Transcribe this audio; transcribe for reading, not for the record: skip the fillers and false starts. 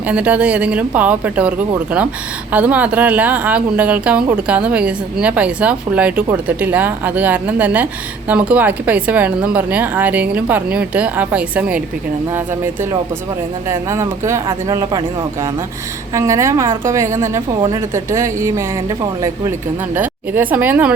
എന്നിട്ട് അത് ഏതെങ്കിലും പാവപ്പെട്ടവർക്ക് കൊടുക്കണം. അത് മാത്രമല്ല, ആ ഗുണ്ടകൾക്ക് അവൻ കൊടുക്കാമെന്ന് പൈസ ഫുള്ളായിട്ട് കൊടുത്തിട്ടില്ല. അത് കാരണം തന്നെ നമുക്ക് ബാക്കി പൈസ വേണമെന്നും പറഞ്ഞ് ആരെങ്കിലും പറഞ്ഞു വിട്ട് ആ പൈസ മേടിപ്പിക്കണമെന്ന്. ആ സമയത്ത് ലോപ്പസ് പറയുന്നുണ്ട്, എന്നാൽ നമുക്ക് അതിനുള്ള പണി നോക്കാമെന്ന്. അങ്ങനെ മാർക്കോ വേഗം തന്നെ ഫോൺ എടുത്തിട്ട് ഈ മേഘന്റെ ഫോണിലേക്ക് വിളിക്കുന്നുണ്ട്. ഇതേ സമയം നമ്മൾ